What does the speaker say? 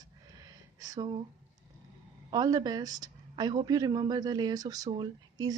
So all the best. I hope you remember the layers of soul. Easy.